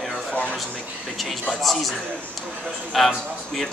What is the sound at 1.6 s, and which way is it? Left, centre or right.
Speech, centre.